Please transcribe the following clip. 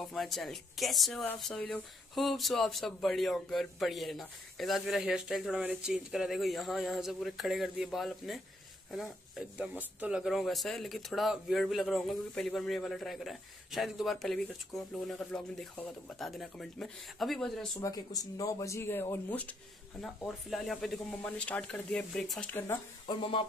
Of my channel. कैसे हो आप सभी लोग? होप सो आप सब बढ़िया होंगे और बढ़िया रहना। आज मेरा हेयर स्टाइल थोड़ा मैंने चेंज करा, देखो यहाँ से पूरे खड़े कर दिए बाल अपने, है ना। एकदम मस्त तो लग रहा हूँ वैसे, लेकिन थोड़ा वियर्ड भी लग रहा होगा क्योंकि पहली बार मैंने ये वाला ट्राई करा है। शायद एक दो बार पहले भी कर चुका हूँ। आप लोगों ने अगर व्लॉग में देखा होगा तो बता देना कमेंट में। अभी बज रहे हैं सुबह के कुछ 9 बज ही गए ऑलमोस्ट, है ना। और फिलहाल यहाँ पे देखो मम्मा ने स्टार्ट कर दिया है ब्रेकफास्ट करना, और मम्मा।